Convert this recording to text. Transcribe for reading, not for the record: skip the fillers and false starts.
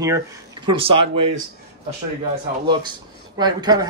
Here. You can put them sideways. I'll show you guys how it looks. Right, we kind of